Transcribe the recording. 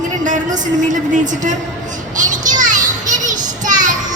എങ്ങനെ ഉണ്ടായിരുന്നു സിനിമയിൽ അഭിനയിച്ചിട്ട്? എനിക്ക് ഭയങ്കര ഇഷ്ടമായിരുന്നു.